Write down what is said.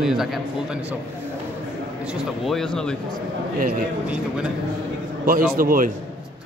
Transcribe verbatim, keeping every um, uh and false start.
Is that getting pulled on yourself? It's just a why, isn't it? Like, it's, Yeah. You need to win it. What is the why?